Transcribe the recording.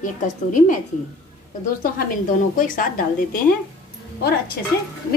ये कस्तूरी मेथी। तो दोस्तों हम इन दोनों को एक साथ डाल देते हैं और अच्छे से।